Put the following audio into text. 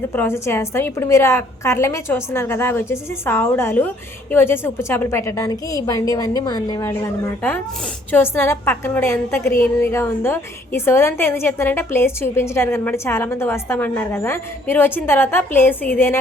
Process చేస్తాం. ఇప్పుడు మీరు ఆ కర్రల మీద చూస్తున్నారు కదా, అవి వచ్చేసి సావుడాలు. ఇవి వచ్చేసి ఉప్పు చేపలు పెట్టడానికి ఈ బండి ఇవన్నీ మా అన్నయ్య వాళ్ళు అనమాట. చూస్తున్నారా పక్కన కూడా ఎంత గ్రీన్గా ఉందో. ఈ సోదంతా ఎందుకు చెప్తున్నారంటే ప్లేస్ చూపించడానికి అనమాట. చాలామంది వస్తామంటున్నారు కదా, మీరు వచ్చిన తర్వాత ప్లేస్ ఇదేనా.